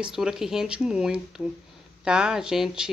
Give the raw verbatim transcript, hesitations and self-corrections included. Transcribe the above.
Mistura que rende muito, tá? A gente